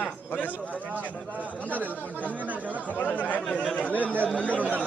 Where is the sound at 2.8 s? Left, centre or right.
Left.